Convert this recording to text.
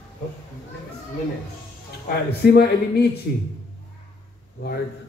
Limits. Ah, Sima é limite. Like.